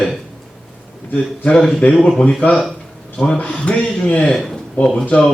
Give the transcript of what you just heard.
이제 제가 이렇게 내용을 보니까 저는 막 회의 중에 뭐 문자.